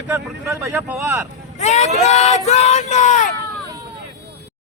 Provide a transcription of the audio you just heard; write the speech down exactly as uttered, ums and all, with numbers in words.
पृथ्वीराज भैया पवार.